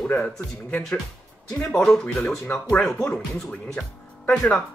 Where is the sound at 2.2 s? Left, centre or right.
Left.